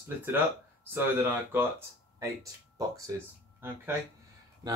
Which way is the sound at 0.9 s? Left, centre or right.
Centre.